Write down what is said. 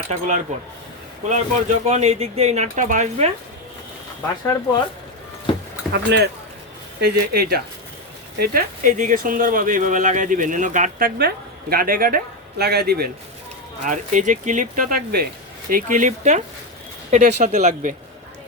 নাটটা খোলার পর যখন এই দিক দিয়ে এই নাটটা বাসবে, বাসার পর আপনি এই যে এটা এইদিকে সুন্দরভাবে এইভাবে লাগাই দিবেন। এন গার্ড থাকবে, গার্ডে গার্ডে লাগাই দিবেন। আর এই যে ক্লিপটা থাকবে, এই ক্লিপটা এটার সাথে লাগবে।